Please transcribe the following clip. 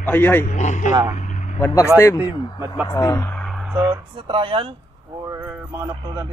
Ay ay. Mad Max team. Mad Max team. So, this is a trial for mga nocturnal.